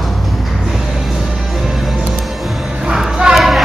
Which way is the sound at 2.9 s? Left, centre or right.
Centre.